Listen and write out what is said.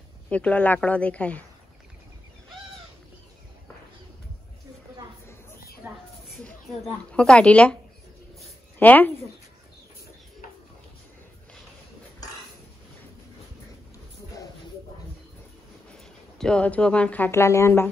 એકલો લાકડો દેખાય. હું કાઢી લે હે? જો જો, અમારે ખાટલા લેવાનું.